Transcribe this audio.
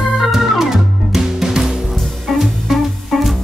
(no speech)